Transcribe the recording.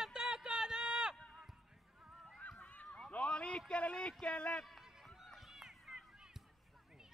Takana! No liikkeelle, liikkeelle!